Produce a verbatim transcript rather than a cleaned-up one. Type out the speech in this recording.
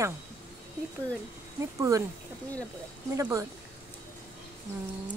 มีปืน มีปืน กับมีระเบิด มีระเบิด อืม